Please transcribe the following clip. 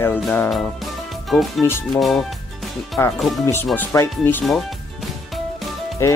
Na Coke mismo, Sprite mismo.